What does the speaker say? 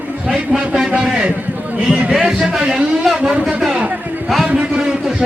Strike ಮಾಡ್ತಾ ಇದ್ದಾರೆ. ಈ ದೇಶದ ಎಲ್ಲ ವರ್ಗದ ಕಾರ್ಮಿಕರು ಇವತ್ತು.